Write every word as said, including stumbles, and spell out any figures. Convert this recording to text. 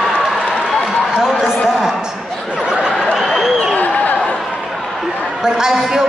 The hell is that? Like, I feel